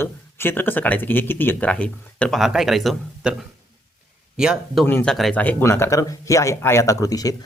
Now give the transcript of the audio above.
क्षेत्र कसं काढायचं की हे किती एकर आहे? तर पहा काय करायचं, तर या दोन्हींचा करायचा आहे गुणाकार, कारण हे आहे आयताकृती शेत.